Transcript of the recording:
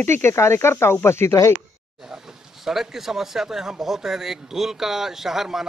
के कार्यकर्ता उपस्थित रहे। सड़क की समस्या तो यहाँ बहुत है, एक धूल का शहर माना।